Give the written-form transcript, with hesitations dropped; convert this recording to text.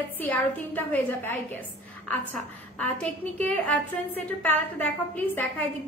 C, আরো তিনটা হয়ে যাবে I guess. আচ্ছা, টেকনিকের ট্রেন্ড সেটের প্যালেটটা দেখো প্লিজ, দেখাই দিব।